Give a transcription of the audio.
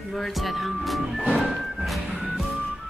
味菜汤。